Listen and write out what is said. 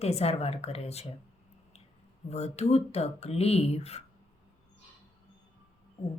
તે સારવાર કરે છે. વધુ તકલીફ.